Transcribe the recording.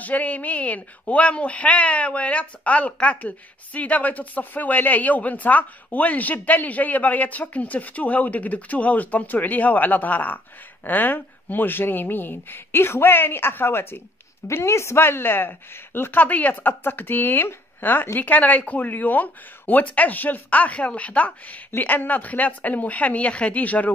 مجرمين ومحاولة القتل. السيدة بغيتو تصفي ولا هي وبنتها والجدة اللي جاية باغية تفك، نتفتوها ودقدقتوها وجطمتو عليها وعلى ظهرها. مجرمين. اخواني اخواتي، بالنسبة لقضيه التقديم اللي كان غيكون اليوم وتأجل في آخر لحظة لأن دخلت المحاميه خديجة.